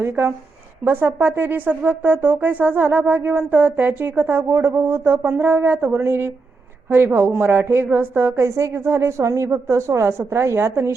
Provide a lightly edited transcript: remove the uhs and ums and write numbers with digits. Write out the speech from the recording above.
बसप्पा तेली सद्भक्त, तो कैसा झाला भाग्यवंत, त्याची कथा गोड बहुत 15व्यात वर्णिली. हरिभाऊ मराठे गृहस्थ, कैसे झाले स्वामी भक्त, 16-17 यात.